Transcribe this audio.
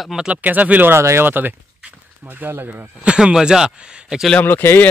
मतलब कैसा फील हो रहा था ये बता दे। मजा लग रहा था। मजा। एक्चुअली हम लोग है ही।